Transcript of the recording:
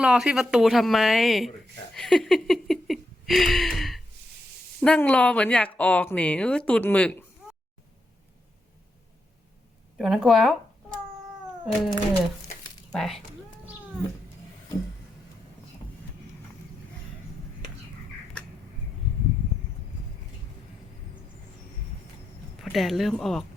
รอที่ประตูทำไม นั่งรอเหมือนอยากออกนี่เออตูดหมึก You wanna go out? เออ ไป พอแดดเริ่มออก